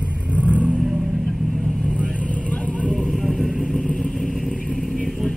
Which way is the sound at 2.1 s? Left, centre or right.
Left.